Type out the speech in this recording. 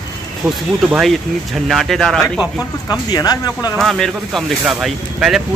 खुशबू तो भाई इतनी झन्नाटेदार आ रही है। पॉपकॉर्न कुछ कम दिया ना आज मेरे को लग रहा। हाँ मेरे को भी कम दिख रहा भाई। पहले।